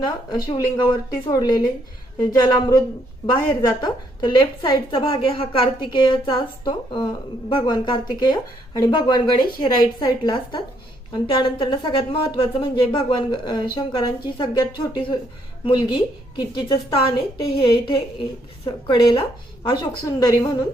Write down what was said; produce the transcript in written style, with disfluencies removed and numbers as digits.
शिवलिंगावरती सोडलेले जलामृत बाहेर जातं. तर लेफ्ट साईडचा भाग आहे हा कार्तिकेयचा असतो, भगवान कार्तिकेय, आणि भगवान गणेश हे राईट साईडला असतात. आणि त्यानंतर ना सगळ्यात महत्त्वाचं म्हणजे भगवान शंकरांची सगळ्यात छोटी मुलगी की तिचं स्थान आहे ते हे इथे कडेला अशोक सुंदरी म्हणून.